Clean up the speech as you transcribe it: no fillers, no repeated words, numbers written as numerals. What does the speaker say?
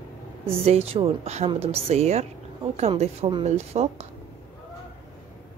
الزيتون وحامض مصير، وكنضيفهم من الفوق.